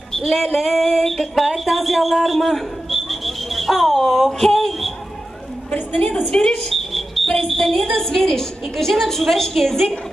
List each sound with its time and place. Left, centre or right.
0.3 s a sound: centre
1.0 s a man's voice: centre
6.3 s speech: centre
6.7 s a woman's voice: centre